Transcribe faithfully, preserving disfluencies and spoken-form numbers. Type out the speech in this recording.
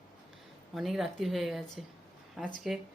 অনেক রাত্রি হয়ে গেছে আজকে।